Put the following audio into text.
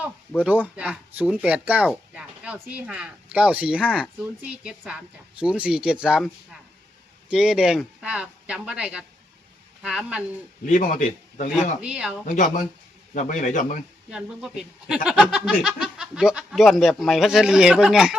เบอร์โทร จ้ะ อ่ะ089 จ้ะ945 945 0473จ้ะ 0473 ค่ะ เจ๊แดง ถ้าจำบ่ได้ก็ถามมัน รีบมาติต้องรีบมา รีเอา ต้องยอดมึงยอดมึงไหนยอดมึง ย้อนเบิ่งบ่เป็น ย้อนแบบใหม่พัชรีให้เบิ่งไง